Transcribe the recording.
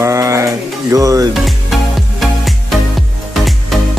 Alright, good.